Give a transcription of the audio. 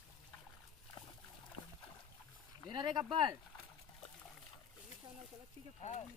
देना रे गब्बर।